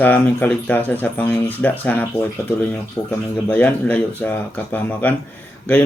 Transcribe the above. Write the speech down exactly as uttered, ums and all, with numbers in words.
Sa aming kaligtasan sa pangingisda, sana po ay patuloy niyo po kaming gabayan, ilayo sa kapahamakan. Gayon.